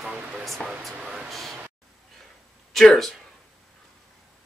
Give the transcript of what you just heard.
Drunk, but I smoked too much. Cheers.